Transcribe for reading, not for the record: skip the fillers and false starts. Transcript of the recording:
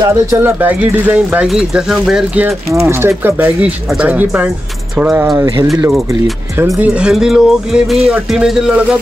ज़्यादा चल रहा baggy design, baggy जैसे हम वेयर किए हैं इस टाइप का baggy pant, थोड़ा हेल्दी लोगों के लिए, हेल्दी लोगों के लिए भी, और टीनेजर लड़का।